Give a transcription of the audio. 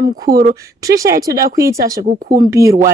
Mukuru Trisha aitoda kuita zvekukumbirwa.